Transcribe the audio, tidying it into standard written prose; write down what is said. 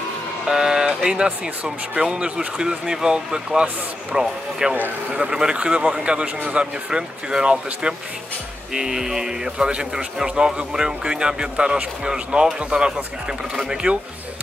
Ainda assim, somos P1 nas duas corridas a nível da classe Pro, que é bom. Mas na primeira corrida vou arrancar dois júniores à minha frente, que fizeram altos tempos, e apesar de a gente ter os pneus novos, eu demorei um bocadinho a ambientar aos pneus novos, não estava a conseguir que temperatura naquilo.